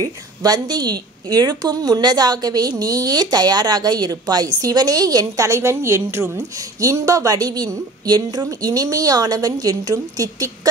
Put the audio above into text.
வந்து எழுப்பும் முன்னதாகவே நீயே தயாராக இருப்பாய். சிவனே என் தலைவன் என்றும் இன்ப வடிவின் என்றும் இனிமையானவன் என்றும் தித்திக்க.